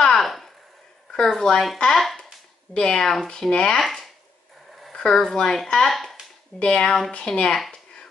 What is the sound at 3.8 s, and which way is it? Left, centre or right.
Speech, centre.